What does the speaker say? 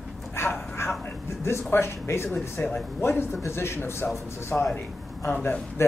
This question, basically to say, like, what is the position of self in society that